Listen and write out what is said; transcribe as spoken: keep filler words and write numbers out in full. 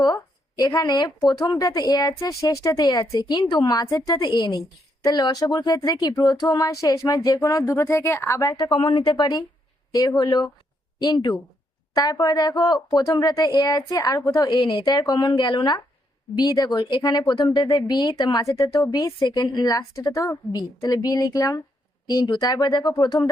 এখানে প্রথমটাতে এ আছে, শেষটাতে এ আছে, কিন্তু মাঝেরটাতে এ নেই। তাহলে লসাগুর ক্ষেত্রে কি প্রথম আর শেষ, মানে যে কোনো দুটো থেকে আবার একটা কমন নিতে পারি, এ হলো ইন্টু। তারপরে দেখো প্রথমটাতে এ আছে আর কোথাও এ নেই, তাই আর কমন গেল না। বি দেখো এখানে প্রথমটাতে বি, তার মাঝেরটাতেও বি, সেকেন্ড লাস্টটাতেও বি, তাহলে বি লিখলাম ইন্টু। তারপরে দেখো প্রথমটা।